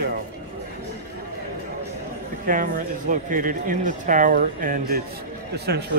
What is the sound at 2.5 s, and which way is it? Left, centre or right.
Speech, right.